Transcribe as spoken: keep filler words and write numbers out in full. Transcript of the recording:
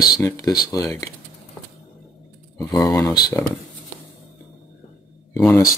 Snip this leg of R one oh seven. You want to